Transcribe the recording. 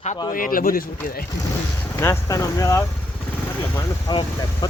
થતું હોય એટલે બધું છૂટી જાય. નાસ્તાનો મેળ આવે એટલે માણસ આવો બધા.